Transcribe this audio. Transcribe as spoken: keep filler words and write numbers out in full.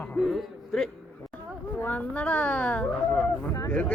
Three. വന്നടാ.